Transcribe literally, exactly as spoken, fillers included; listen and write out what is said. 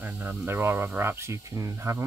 And um, there are other apps you can have on.